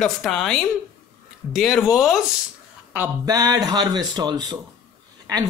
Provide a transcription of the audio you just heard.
Of time, there was a bad harvest also. And